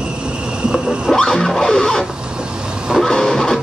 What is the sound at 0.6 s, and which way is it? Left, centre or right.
Whale vocalization, centre.